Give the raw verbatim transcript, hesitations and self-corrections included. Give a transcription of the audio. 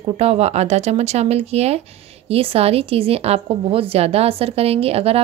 कुटा हुआ आधा चम्मच शामिल किया है। ये सारी चीज़ें आपको बहुत ज़्यादा असर करेंगी। अगर आप।